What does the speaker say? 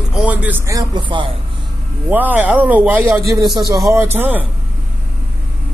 On this amplifier. Why? I don't know why y'all giving it such a hard time.